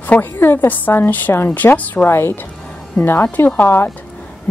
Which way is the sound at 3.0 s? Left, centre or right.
Left.